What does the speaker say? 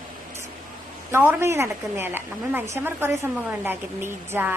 Normally നടക്കുന്നതല്ല. നമ്മൾ മനുഷ്യന്മാർ കുറേ സംഭവങ്ങൾ ഉണ്ടാക്കിയിട്ടുണ്ട്. ഈ.